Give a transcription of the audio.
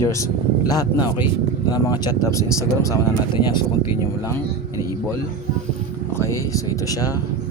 Lahat na, okay? Na mga chat apps sa Instagram, sama na natin yan. So continue mo lang, enable. Okay, so ito siya.